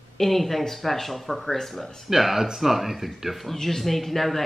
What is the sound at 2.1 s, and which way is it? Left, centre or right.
Speech, centre.